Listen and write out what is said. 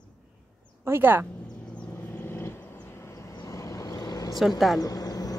Oiga. Soltalo.